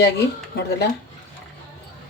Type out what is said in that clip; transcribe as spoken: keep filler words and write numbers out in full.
ಆಗಿ ನೋಡಿದಲ್ಲ.